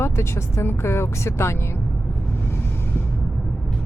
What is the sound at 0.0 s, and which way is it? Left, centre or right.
Speech, left.